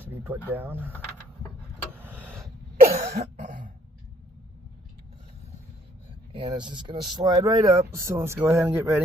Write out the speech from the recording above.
To be put down. And it's just going to slide right up. So let's go ahead and get ready.